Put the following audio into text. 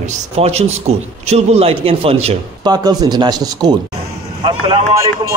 Fortune School, Chulbul Lighting and Furniture, Sparkles International School. Assalamu alaikum.